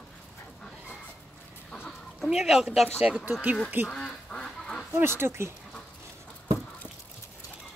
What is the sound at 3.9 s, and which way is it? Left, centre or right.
Duck, centre.